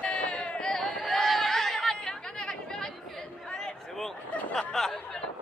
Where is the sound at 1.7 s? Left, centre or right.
Centre.